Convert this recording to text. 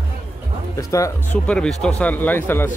Está súper vistosa la instalación.